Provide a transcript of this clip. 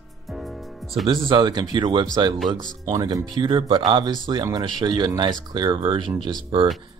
So this is how the computer website looks on a computer, but obviously I'm going to show you a nice clearer version just for